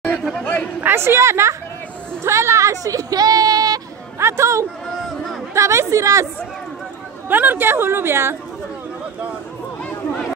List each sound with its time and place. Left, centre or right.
0.4 s chatter: centre
0.7 s a woman's voice: right
4.2 s a woman's voice: right
7.2 s a woman's voice: right